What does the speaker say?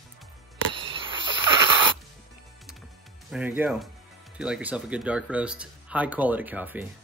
There you go. If you like yourself a good dark roast, high quality coffee,